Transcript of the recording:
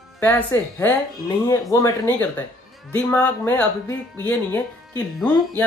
पैसे है नहीं है वो मैटर नहीं करता है, दिमाग में अभी भी ये नहीं है कि लूं या।